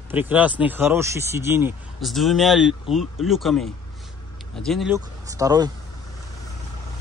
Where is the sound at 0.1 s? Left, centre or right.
Centre.